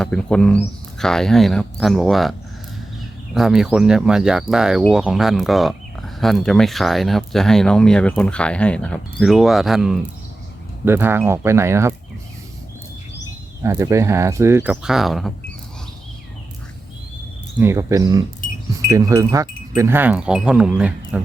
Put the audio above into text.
เป็นคนขายให้นะครับ ท่านบอกว่า ถ้ามีคนมาอยากได้วัวของท่านก็ท่านจะไม่ขายนะครับ จะให้น้องเมียเป็นคนขายให้นะครับ ไม่รู้ว่าท่านเดินทางออกไปไหนนะครับ อาจจะไปหาซื้อกับข้าวนะครับ นี่ก็เป็นเพิงพักเป็นห้างของพ่อหนุ่มเนี่ยท่าน